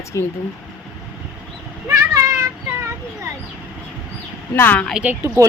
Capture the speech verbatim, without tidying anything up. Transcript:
কিন্তু। না, এটা একটু গোল।